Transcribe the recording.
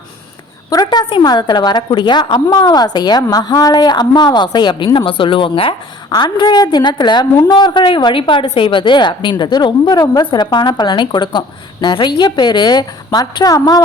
புரட்டாசி மாதத்துல வரக்கூடிய அமாவாசையை மகாலய அமாவாசை அப்படின்னு நம்ம சொல்லுவோங்க. அன்றைய தினத்துல முன்னோர்களை வழிபாடு செய்வது அப்படின்றது ரொம்ப ரொம்ப சிறப்பான பலனை கொடுக்கும். நிறைய பேர் மற்ற